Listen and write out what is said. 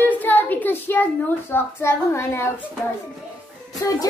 Her because she has no socks. Everyone else does. So.